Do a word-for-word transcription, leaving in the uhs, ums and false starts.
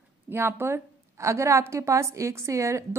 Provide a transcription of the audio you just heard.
यहाँ पर अगर आपके पास एक शेयर, दो।